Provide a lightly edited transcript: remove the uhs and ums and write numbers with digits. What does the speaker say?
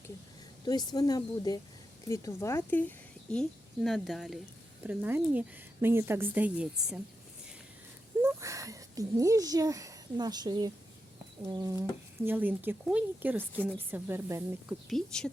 Тобто вона буде квітувати і надалі. Принаймні, мені так здається. Ну, підніжжя нашої ялинки коніки розкинувся вербенник копійчатий.